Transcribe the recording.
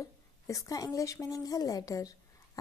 इसका English meaning है letter.